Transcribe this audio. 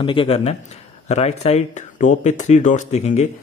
हमें क्या करना है, right side top पे 3 डॉट्स दिखेंगे।